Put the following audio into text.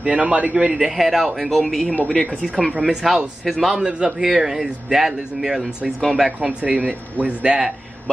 Then I'm about to get ready to head out and go meet him over there because he's coming from his house. His mom lives up here and his dad lives in Maryland, so he's going back home today with his dad.